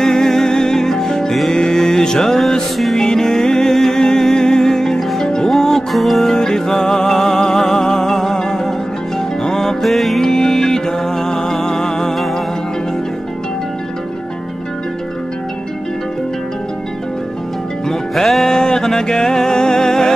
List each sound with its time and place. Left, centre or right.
0.0 s music: centre
5.9 s music: centre
6.2 s music: centre
10.3 s music: centre
17.8 s music: centre